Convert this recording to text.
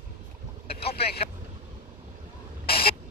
Copenhagen.